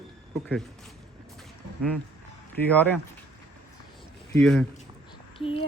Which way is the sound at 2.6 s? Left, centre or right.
Centre.